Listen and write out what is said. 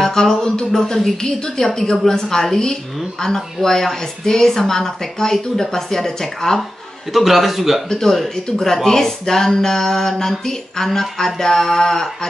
Kalau untuk dokter gigi itu tiap 3 bulan sekali. Anak gua yang SD sama anak TK itu udah pasti ada check up. Itu gratis juga? Betul, itu gratis. Dan nanti anak ada.